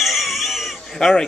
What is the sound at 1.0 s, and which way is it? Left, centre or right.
Speech, centre.